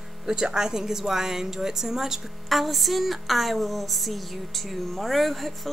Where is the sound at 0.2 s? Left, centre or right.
Right.